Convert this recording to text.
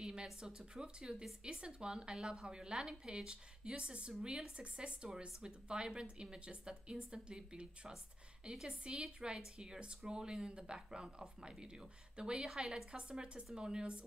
email, so to prove to you this isn't one, I love how your landing page uses real success stories with vibrant images that instantly build trust. And you can see it right here scrolling in the background of my video. The way you highlight customer testimonials.